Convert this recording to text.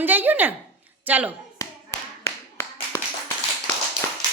સમજાઈ ગયું ને? ચાલો.